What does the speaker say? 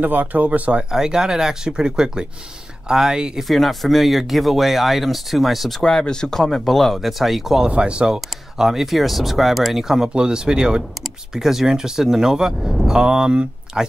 Of October, so I got it actually pretty quickly. I, if you're not familiar, give away items to my subscribers who comment below. That's how you qualify. So if you're a subscriber and you comment below this video, it's because you're interested in the Nova. I